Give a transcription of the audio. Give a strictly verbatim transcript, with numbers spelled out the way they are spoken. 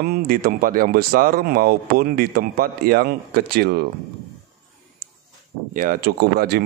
Di tempat yang besar maupun di tempat yang kecil. Ya, cukup rajin.